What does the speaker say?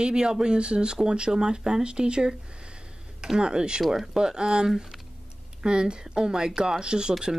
Maybe I'll bring this in school and show my Spanish teacher. I'm not really sure. But, and oh my gosh, this looks amazing.